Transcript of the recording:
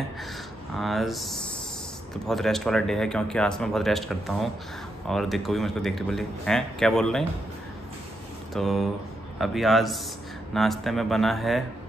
आज तो बहुत रेस्ट वाला डे है क्योंकि आज मैं बहुत रेस्ट करता हूँ। और देखो भी मुझको देख के बोले हैं क्या बोल रहे हैं। तो अभी आज नाश्ते में बना है।